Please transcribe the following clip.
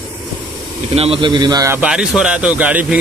इतना मतलब कि दिमाग, बारिश हो रहा है तो गाड़ी भीग।